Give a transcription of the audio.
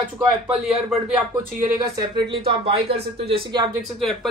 आ चुका है। Apple earbud भी आपको चाहिए रहेगा सेपरेटली तो आप बाय कर सकते हो। जैसे कि आप देख सकते हो एप्पल।